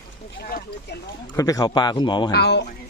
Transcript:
เพิ่นไปเข้าป่าคุณหมอว่าหั่น เอา